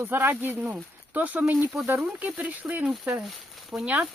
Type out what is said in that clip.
Заради, ну, то, що мені подарунки прийшли, ну це понятно.